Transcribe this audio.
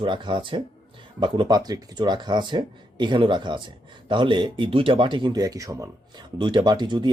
রাখা আছে বা কোনো পাত্রে কিছু রাখা আছে, এখানেও রাখা আছে। তাহলে এই দুইটা বাটি কিন্তু একই সমান। দুইটা বাটি যদি